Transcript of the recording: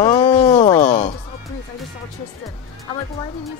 Oh. I just saw Bruce. I just saw Tristan. I'm like, well, why didn't you